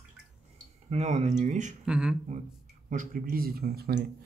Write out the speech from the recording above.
Ну, вон они, видишь? Угу. Вот. Можешь приблизить, вон, смотри.